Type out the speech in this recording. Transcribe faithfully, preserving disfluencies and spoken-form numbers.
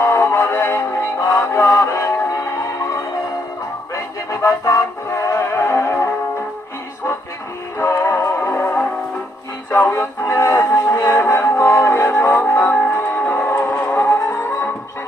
Maleńkiej kawiarenki będziemy tańce i słodkie wino, i całując mnie z uśmiechem powiesz: oddam wino.